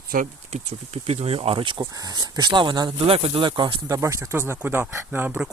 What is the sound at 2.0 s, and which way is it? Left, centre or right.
Speech, right.